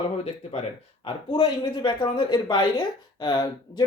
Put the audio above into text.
ভালোভাবে দেখতে পারেন। আর পুরো ইংরেজি ব্যাকরণের এর বাইরে যে